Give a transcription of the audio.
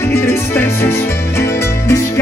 Y tristezas.